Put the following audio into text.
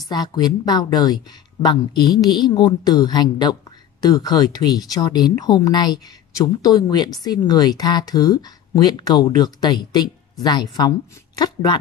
Gia quyến bao đời, bằng ý nghĩ ngôn từ hành động, từ khởi thủy cho đến hôm nay, chúng tôi nguyện xin người tha thứ, nguyện cầu được tẩy tịnh, giải phóng, cắt đoạn.